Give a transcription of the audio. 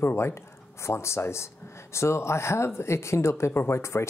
Paperwhite font size. So I have a Kindle Paperwhite right